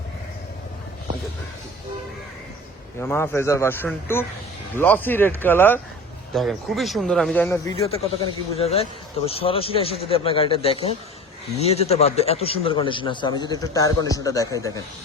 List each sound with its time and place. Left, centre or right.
3.0 s a man's voice: centre
7.8 s a man's voice: left